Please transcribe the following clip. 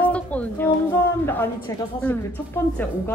했었거든요. 감사합니다. 아니 제가 사실 그 첫 번째 오가.